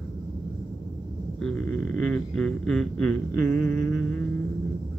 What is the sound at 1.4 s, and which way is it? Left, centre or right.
Speech, centre.